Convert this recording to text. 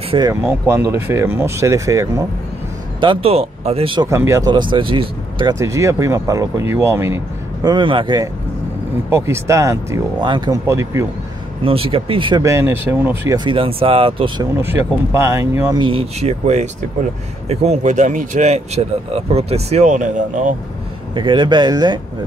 Fermo, quando le fermo, se le fermo. Tanto adesso ho cambiato la strategia, prima parlo con gli uomini. Il problema è che in pochi istanti o anche un po' di più non si capisce bene se uno sia fidanzato, se uno sia compagno, amici e questo e quello. E comunque da amici c'è la protezione, no? Perché le belle,